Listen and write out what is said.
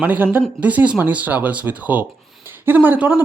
Manikandan. This is Mani's Travels with Hope. இது மாதிரி தொடர்ந்து.